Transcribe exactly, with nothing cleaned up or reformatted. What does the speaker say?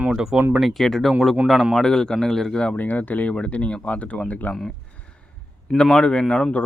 நம்மகிட்ட ஃபோன் பண்ணி கேட்டுட்டு உங்களுக்கு உண்டான மாடுகள் கன்றுகள் இருக்குதா அப்படிங்கிறத தெளிவுபடுத்தி நீங்கள் பார்த்துட்டு வந்துக்கலாமுங்க. இந்த மாடு வேணுனாலும்.